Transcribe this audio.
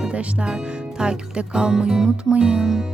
Arkadaşlar, takipte kalmayı unutmayın.